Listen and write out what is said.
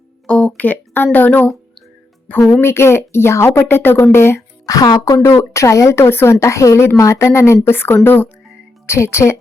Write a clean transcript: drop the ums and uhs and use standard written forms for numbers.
Okay ಅಂದವನು, ಭೂಮಿಗೆ ಯಾವ ಬಟ್ಟೆ ತಗೊಂಡೆ, ಹಾಕೊಂಡು ಟ್ರಯಲ್ ತೋರಿಸು ಅಂತ ಹೇಳಿದ ಮಾತನ್ನ ನೆನಪಿಸ್ಕೊಂಡು, ಛೇ ಛೇ.